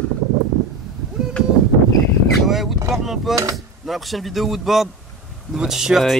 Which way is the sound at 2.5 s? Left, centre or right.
Centre.